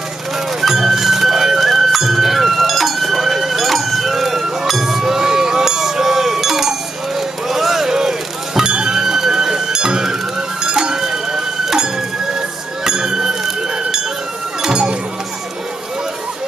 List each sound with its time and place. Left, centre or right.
0.6 s music: centre
10.6 s a sound: centre
12.4 s music: centre